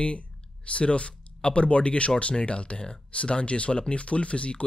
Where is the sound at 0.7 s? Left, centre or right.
Left.